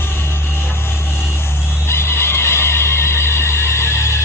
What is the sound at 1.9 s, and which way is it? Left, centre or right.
Neigh, left.